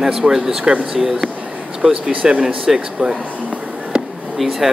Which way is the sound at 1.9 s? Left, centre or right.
Right.